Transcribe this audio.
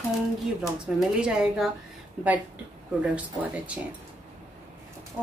होंगी, व्लॉग्स में मिल ही जाएगा, बट प्रोडक्ट्स बहुत अच्छे हैं।